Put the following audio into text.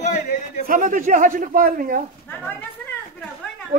Samet Hoca'ya hacılık var mı ya? Lan oynasana biraz oyna.